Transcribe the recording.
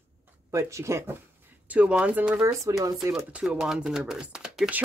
But she can't. Two of Wands in reverse. What do you want to say about the Two of Wands in reverse? You're